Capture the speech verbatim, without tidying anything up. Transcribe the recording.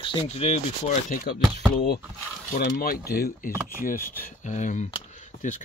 Next thing to do before I take up this floor, what I might do is just um, disconnect.